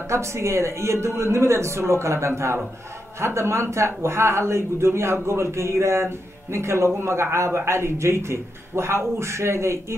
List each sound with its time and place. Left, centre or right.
0.1 s a man's voice: right